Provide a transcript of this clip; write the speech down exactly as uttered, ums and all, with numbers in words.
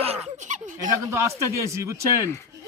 এটা কিন্তু আস্তে দিয়েছি, বুঝছেন?